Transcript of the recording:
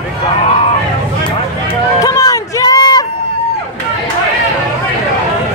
Come on, Jeff!